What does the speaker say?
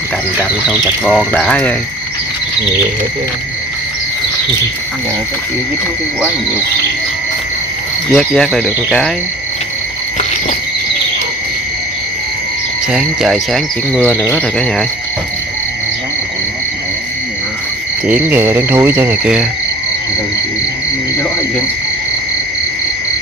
Cành cành không chặt bon đã vậy. Nhiều hết chứ. Nhờ cái kia dính cái quá nhiều. Vớt vớt lại được một cái. Sáng trời sáng chuyển mưa nữa rồi cả nhà. Chuyển kìa đang thui cho ngày kia. Mưa gió vậy.